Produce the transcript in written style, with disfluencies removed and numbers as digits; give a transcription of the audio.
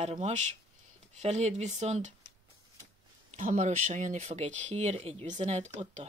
Hármas. Feléd viszont hamarosan jönni fog egy hír, egy üzenet, ott a